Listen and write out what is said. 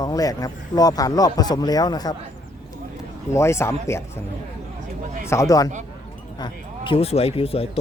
องแรกนะครับ รอผ่านรอบผสมแล้วนะครับ138สาวดอน อ่ะผิวสวยผิวสวย